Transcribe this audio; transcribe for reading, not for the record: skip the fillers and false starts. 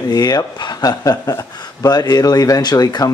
Yep. But it'll eventually come